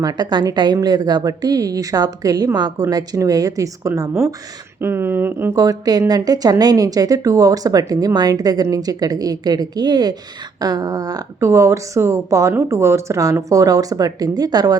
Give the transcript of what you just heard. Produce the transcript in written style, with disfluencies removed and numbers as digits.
కానీ టైం లేదు కాబట్టి ఈ షాప్కి వెళ్ళి మాకు నచ్చినవి తీసుకున్నాము. ఇంకొకటి ఏంటంటే చెన్నై నుంచి అయితే 2 అవర్స్ పట్టింది మా ఇంటి దగ్గర నుంచి ఇక్కడికి. 2 అవర్స్ పోను, 2 అవర్స్ రాను, 4 అవర్స్ పట్టింది. తర్వాత.